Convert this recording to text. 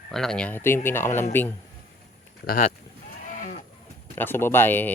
Anak niya, ito yung pinakamalambing. Lahat. Kaso babae.